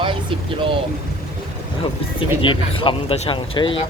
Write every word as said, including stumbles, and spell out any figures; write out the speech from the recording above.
ร้อยสิบกิโล สิไปยืนค้ำตาชั่งเฉย